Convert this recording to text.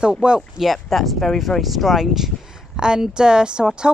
Thought, well, yep, that's very, very strange. And so I told